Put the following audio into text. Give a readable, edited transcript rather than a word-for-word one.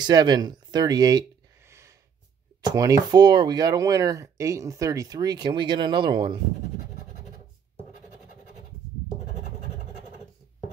7, 38, 24. We got a winner. 8 and 33. Can we get another one?